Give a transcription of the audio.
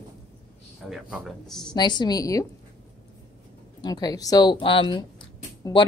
Elliot Providence. Nice to meet you. Okay, so what